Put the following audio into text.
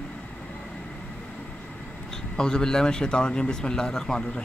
औज़ुबिल्लाहि। बिस्मिल्लाहिर्रहमानिर्रहीम।